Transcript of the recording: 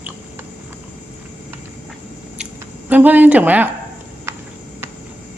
เพื่อนๆได้ยินเสียงไหมอะ?